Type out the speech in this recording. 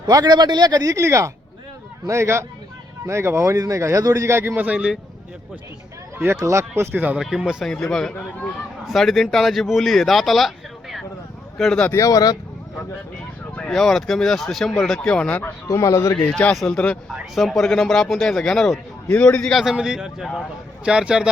वाकडे पाटील, एखादी इकली का? नाही का? नाही का? भवानीच नाही का? ह्या जोडीची काय किंमत सांगितली? 1,35,000 किंमत सांगितली बघा. 3.5 टनाची बोली आहे. दाताला कडदात. या वरात कमी जास्त 100% होणार. तुम्हाला जर घ्यायचे असेल तर संपर्क नंबर आपण त्यांचा घेणार आहोत. ही जोडीची काय सांगितली? चार चार.